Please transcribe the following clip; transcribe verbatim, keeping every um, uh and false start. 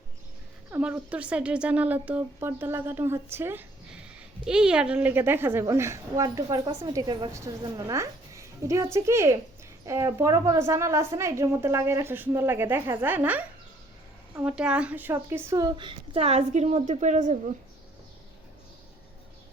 আমার উত্তর সাইডের জানালা তো পর্দা লাগানো হচ্ছে, এই ইয়ারের লেগে দেখা যাবে না, ওয়ার্ডরোব আর কসমেটিকের বক্সটার জন্য না। এটি হচ্ছে কি বড় বড় জানালা আছে না, এটির মধ্যে লাগিয়ে রাখলে সুন্দর লাগে, দেখা যায় না। আমারটা সব কিছু যা আজকের মধ্যে পেরে যাবো।